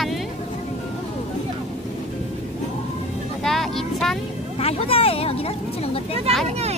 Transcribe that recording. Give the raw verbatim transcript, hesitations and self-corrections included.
효자 이천. 다 효자예요, 여기는? 붙이는 것들? 효자 효녀예요.